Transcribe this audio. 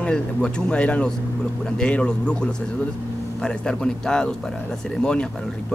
El Huachuma eran los curanderos, los brujos, los sacerdotes, para estar conectados, para las ceremonias, para el ritual.